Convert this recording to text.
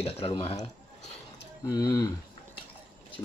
Tidak terlalu mahal.